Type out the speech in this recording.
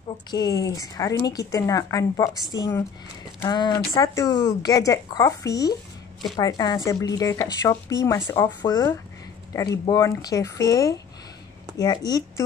Okey, hari ni kita nak unboxing satu gadget coffee. Saya beli dekat Shopee masa offer dari Boncafe, iaitu